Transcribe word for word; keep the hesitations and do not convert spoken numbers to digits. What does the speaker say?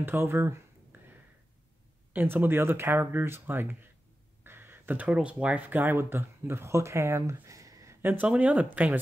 Tover, and some of the other characters like the Turtle's wife guy with the, the hook hand, and so many other famous.